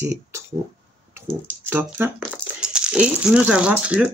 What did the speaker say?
C'est trop, trop top. Et nous avons le